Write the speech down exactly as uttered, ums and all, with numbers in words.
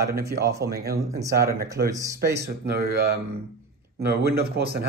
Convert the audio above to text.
And if you are filming in, inside in a closed space with no, um, no wind, of course, and